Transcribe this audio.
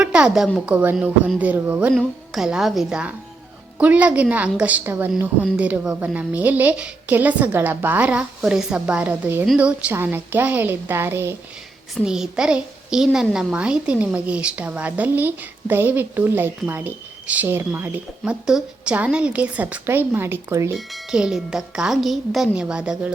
ಒರಟಾದ ಮುಖವನ್ನು ಹೊಂದಿರುವವನು ಕಲಾವಿದ. ಕುಳ್ಳಗಿನ ಅಂಗಷ್ಟವನ್ನು ಹೊಂದಿರುವವನ ಮೇಲೆ ಕೆಲಸಗಳ ಭಾರ ಹೊರಿಸಬಾರದು ಎಂದು ಚಾಣಕ್ಯ ಹೇಳಿದ್ದಾರೆ. ಸ್ನೇಹಿತರೆ, ಈ ನನ್ನ ಮಾಹಿತಿ ನಿಮಗೆ ಇಷ್ಟವಾದಲ್ಲಿ ದಯವಿಟ್ಟು ಲೈಕ್ ಮಾಡಿ, ಶೇರ್ ಮಾಡಿ ಮತ್ತು ಚಾನಲ್ಗೆ ಸಬ್ಸ್ಕ್ರೈಬ್ ಮಾಡಿಕೊಳ್ಳಿ. ಕೇಳಿದ್ದಕ್ಕಾಗಿ ಧನ್ಯವಾದಗಳು.